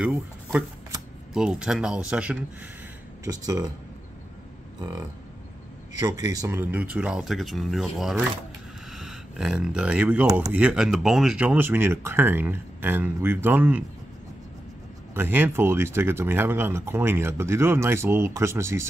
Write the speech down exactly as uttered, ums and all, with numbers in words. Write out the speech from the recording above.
Quick little ten dollar session just to uh, showcase some of the new two dollar tickets from the New York Lottery. And uh, here we go. Here, and the bonus Jonas, we need a coin, and we've done a handful of these tickets and we haven't gotten a coin yet, but they do have nice little Christmassy